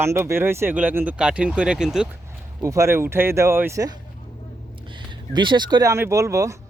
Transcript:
কাণ্ড বের হয়েছে, এগুলো কিন্তু কাঠিন করে কিন্তু উপরে উঠাই দেওয়া হয়েছে। বিশেষ করে আমি বলবো,